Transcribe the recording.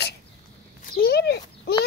Niye?